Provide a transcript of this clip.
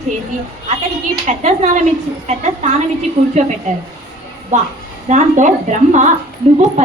చేసి అతనికి పెద్ద స్థానం ఇచ్చి కూర్చోపెట్టారు. దాంతో బ్రహ్మ, నువ్వు